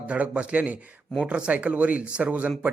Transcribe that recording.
धडक बसल्याने मोटरसायकलवरील सर्वजण.